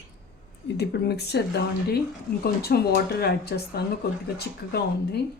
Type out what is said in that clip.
ఇది ఇప్పుడు మిక్స్ చేద్దామండి. ఇంకొంచెం వాటర్ యాడ్ చేస్తాను, కొద్దిగా చిక్కగా ఉంది.